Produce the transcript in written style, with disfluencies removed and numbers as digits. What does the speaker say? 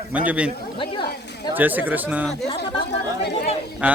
Manjuben, Jay Shri Krishna.